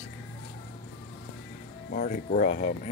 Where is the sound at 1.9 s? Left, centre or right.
Left.